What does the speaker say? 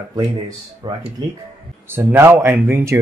Play this Rocket League. So now I'm going to